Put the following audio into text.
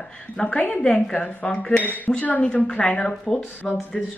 Nou kan je denken van Chris, moet je dan niet een kleinere pot? Want dit is